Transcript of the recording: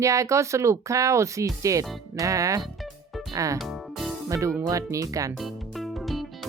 ยายก็สรุปเข้า 47 นะคะ มาดูงวดนี้กัน